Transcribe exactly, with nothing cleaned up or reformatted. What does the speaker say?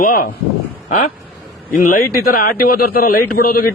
ಆ ಇನ್ ಲೈಟ್ ಈ ತರ ಆರ್ ಟಿ ಓದೋರ್ ತರ ಲೈಟ್ ಬಿಡೋದು.